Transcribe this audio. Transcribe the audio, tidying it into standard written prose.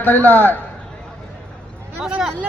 आलेला आहे.